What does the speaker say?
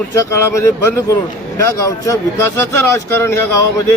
पुढच्या काळामध्ये बंद करून ह्या गावच्या विकासाचं राजकारण ह्या गावामध्ये.